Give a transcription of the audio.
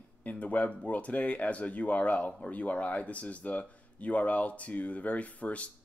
In the web world today as a URL or URI. This is the URL to the very first